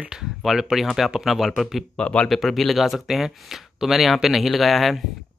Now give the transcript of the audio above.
Wallpaper, यहाँ पे आप अपना वॉलपेपर भी लगा सकते हैं। तो मैंने यहाँ पे नहीं लगाया है।